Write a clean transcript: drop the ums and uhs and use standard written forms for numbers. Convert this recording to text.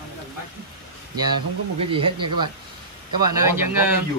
Nhà không có một cái gì hết nha các bạn. Các bạn ơi, những.